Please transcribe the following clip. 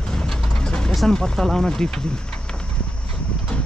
Location पत्ता लगाउन difficult.